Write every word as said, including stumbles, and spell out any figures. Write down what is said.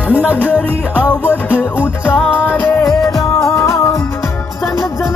नगरी अवध उचारे राम, जन जन।